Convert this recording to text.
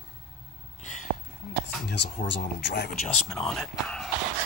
This thing has a horizontal drive adjustment on it.